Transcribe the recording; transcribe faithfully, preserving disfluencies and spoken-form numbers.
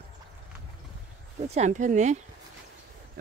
꽃이 안 폈네.